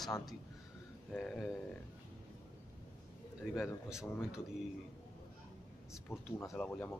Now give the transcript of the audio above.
Santi. Ripeto, in questo momento di sfortuna, se la vogliamo.